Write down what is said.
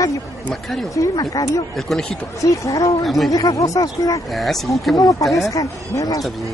Macario. Sí, Macario. El conejito. Sí, claro, el de Ah, muy bien. orejas rosas, mira. Aunque Ah, sí, qué no lo bonita. parezcan, Ah, está bien.